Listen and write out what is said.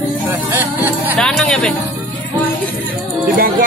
Danang ya, Be? Di bangku.